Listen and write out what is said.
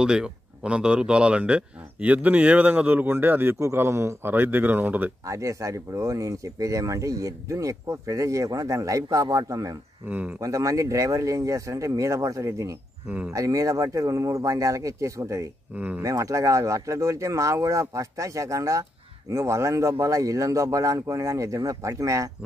ఉన్నంత వరకు తోలాలంటే ఎద్దుని ఏ విధంగా తోలుకుంటే అది ఎక్కువ కాలము ఆ రైతు దగ్గర ఉంటుంది? అదే సార్, ఇప్పుడు నేను చెప్పేది ఏమంటే ఎద్దుని ఎక్కువ ప్రెజర్ చేయకుండా దాని లైఫ్ కాపాడుతాం మేము. కొంతమంది డ్రైవర్లు ఏం చేస్తారంటే మీద పడతారు ఎద్దుని, అది మీద పడితే 2-3 పందాలకి ఎత్తేసుకుంటుంది. మేము అట్లా కాదు, అట్లా తోలితే మా కూడా ఫస్టా సెకండా ఇంకా వాళ్ళని దొబ్బాలా ఇళ్ళని దొబ్బాలా అనుకోని కానీ ఎద్దు మీద పడితే.